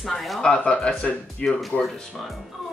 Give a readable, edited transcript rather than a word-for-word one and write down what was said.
Smile. I thought I said you have a gorgeous smile.